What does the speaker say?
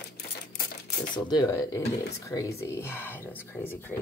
This will do it. It is crazy. It is crazy, crazy.